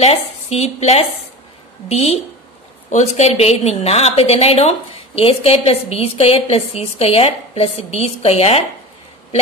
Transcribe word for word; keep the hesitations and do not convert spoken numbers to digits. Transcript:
Plus C plus D whole square இப்படி எழுதினீங்கன்னா அப்போ இது என்ன ஆயிடும்? A square plus B square plus C square plus D square.